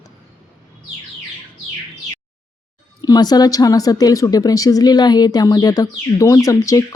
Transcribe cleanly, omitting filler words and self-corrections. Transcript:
मसाला छान असा तेल सुटेपर्यंत शिजलेला आहे. त्यामध्ये आता 2 चमचे.